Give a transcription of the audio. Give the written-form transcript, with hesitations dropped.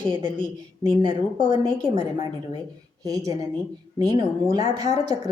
ವಿಷಯದಲ್ಲಿ ನಿನ್ನ ರೂಪವನ್ನೇಕೆ ಮರೆಮಾಡಿರುವೆ? ಹೇ ಜನನಿ, ನೀನು ಮೂಲಾಧಾರ ಚಕ್ರ.